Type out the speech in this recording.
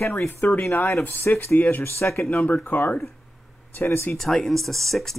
Henry, 39 of 60 as your second numbered card. Tennessee Titans to 60.